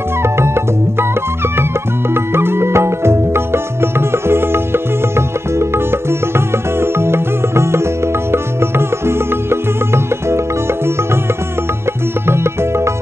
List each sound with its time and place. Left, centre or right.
0.2 s music: right
12.3 s music: right